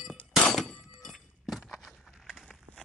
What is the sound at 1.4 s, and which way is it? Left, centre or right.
Keys jangling, centre.